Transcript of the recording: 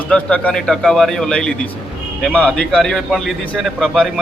10 ટકાની ટકાવારીઓ લઈ લીધી છે. એમાં અધિકારીઓએ પણ લીધી છે અને પ્રભારી.